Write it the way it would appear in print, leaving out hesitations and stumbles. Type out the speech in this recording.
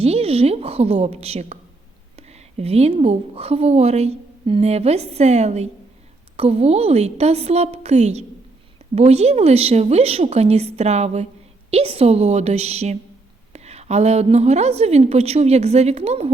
Жив хлопчик. Він був хворий, невеселий, кволий та слабкий, бо їв лише вишукані страви і солодощі. Але одного разу він почув, як за вікном